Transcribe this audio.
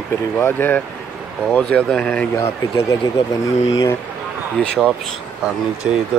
पे रिवाज है, बहुत ज़्यादा हैं यहाँ पे, जगह जगह बनी हुई हैं ये शॉप्स। और नीचे इधर।